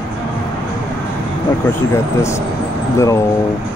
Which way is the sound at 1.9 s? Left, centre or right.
Centre.